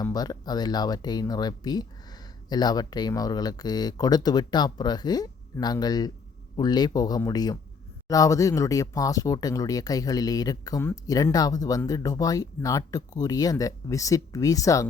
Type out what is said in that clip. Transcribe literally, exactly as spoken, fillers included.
Number, அது எல்லாவற்றையும் நிரப்பி எல்லாவற்றையும் அவர்களுக்கு கொடுத்து விட்டால் பிறகு நாங்கள் உள்ளே போக முடியும். அதாவது எங்களுடைய பாஸ்போர்ட் எங்களுடைய கைகளிலே இருக்கும். இரண்டாவது வந்து துபாய் நாட்டுக்குரிய அந்த விசிட் விசா.